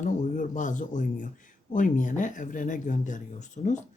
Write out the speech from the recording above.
Uyuyor, bazı uymuyor. Uymayanı evrene gönderiyorsunuz.